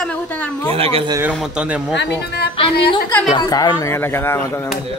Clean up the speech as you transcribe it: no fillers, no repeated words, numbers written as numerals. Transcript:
Me gustan dar mocos. Es la que se dieron un montón de mocos. A mí no me da pena. A mí nunca me La Carmen es la que andaba un montón de mocos.